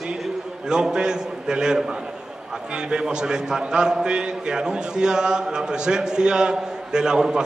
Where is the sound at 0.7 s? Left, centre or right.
Centre.